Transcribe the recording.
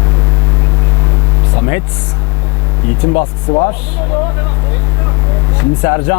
Samet. Yiğit'in baskısı var. Şimdi Sercan.